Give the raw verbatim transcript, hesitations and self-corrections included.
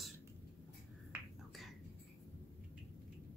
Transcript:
Okay.